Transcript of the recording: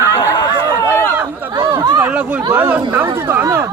하지 말라고 이거. 나오지도 않아.